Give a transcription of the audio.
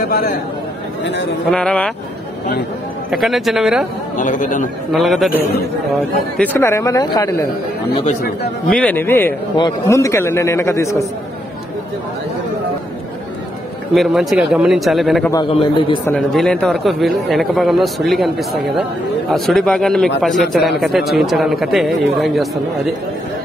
అన్నారమా? ఎక్కడి నుంచి మీరు? నల్లగదొడ్డి. తీసుకున్నారేమన్నా కాడలేదు? మీవేనివి? ఓకే, ముందుకెళ్ళండి, నేను వెనక తీసుకొస్తాను. మీరు మంచిగా గమనించాలి వెనక భాగంలో ఎందుకు తీస్తున్నాను. వీలైనంత వరకు వెనక భాగంలో సుళ్ళి కనిపిస్తాయి కదా, ఆ సుడి భాగాన్ని మీకు పసిగచ్చడానికైతే చూపించడానికైతే ఈ విధంగా చేస్తాను. అది.